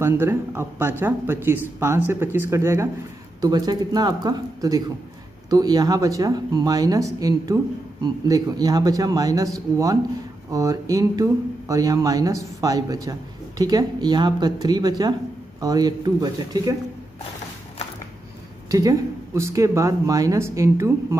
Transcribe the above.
15 और 5 25, 5 से 25 कट जाएगा तो बचा कितना आपका, तो देखो तो यहाँ बचा माइनस इंटू, देखो यहाँ बचा -1 और इंटू और यहाँ -5 बचा, ठीक है। यहाँ आपका 3 बचा और ये 2 बचा, ठीक है, ठीक है। उसके बाद माइनस इंटू।